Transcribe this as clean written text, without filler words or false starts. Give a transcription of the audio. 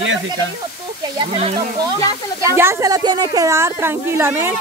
Jessica. Ya se lo tiene que dar tranquilamente.